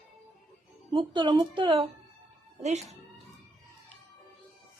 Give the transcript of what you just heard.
মুখ তোলো, মুখ তোলো।